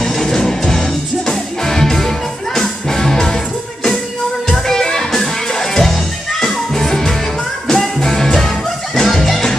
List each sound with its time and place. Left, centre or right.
0.0 s music: centre
4.5 s music: centre